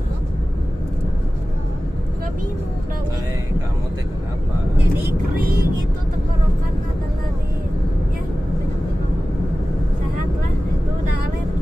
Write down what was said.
Nggak minum dah. Kamu teh kenapa? Jadi kering itu tenggorokan kata tadi. Ya, banyak minum. Sehat lah, itu udah alergi.